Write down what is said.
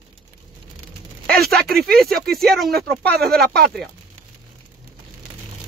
El sacrificio que hicieron nuestros padres de la patria.